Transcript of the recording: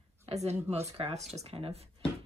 As in most crafts, just kind of